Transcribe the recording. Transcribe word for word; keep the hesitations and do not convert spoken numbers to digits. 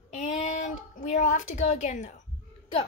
And we'll have to go again though. Go.